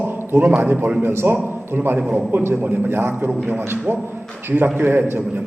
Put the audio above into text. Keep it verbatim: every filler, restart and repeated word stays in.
돈을 많이 벌면서 돈을 많이 벌었고 이제 뭐냐면 양학교를 운영하시고 주일학교에 이제 뭐냐면.